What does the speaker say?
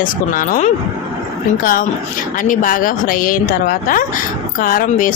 వేసుకున్నాను. ఇంకా అన్నీ బాగా ఫ్రై అయిన తర్వాత కారం.